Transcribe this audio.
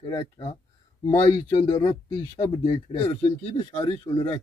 रखा, माई चंद रत्ती सब देख रहे, सिंह की भी सारी सुन रखी।